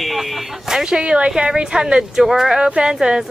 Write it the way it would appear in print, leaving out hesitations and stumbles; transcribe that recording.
I'm sure you like it every time the door opens and it's